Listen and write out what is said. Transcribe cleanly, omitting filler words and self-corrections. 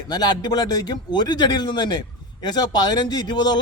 നല്ല അടിപൊളിയായിട്ട് നിൽക്കും. ഒരു ചെടിയിൽ നിന്ന് തന്നെ ഏകദേശം 15-20ഓളം.